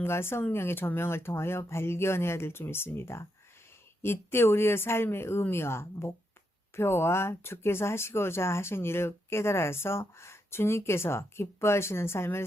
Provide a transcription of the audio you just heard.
성령의 조명을 통하여 발견해야 될 줄 믿습니다. 이때 우리의 삶의 의미와 목표와 주께서 하시고자 하신 일을 깨달아서 주님께서 기뻐하시는 삶을